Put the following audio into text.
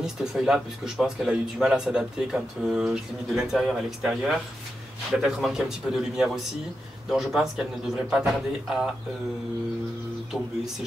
Cette feuille-là, puisque je pense qu'elle a eu du mal à s'adapter quand je l'ai mis de l'intérieur à l'extérieur. Il a peut-être manqué un petit peu de lumière aussi. Donc je pense qu'elle ne devrait pas tarder à tomber, sécher.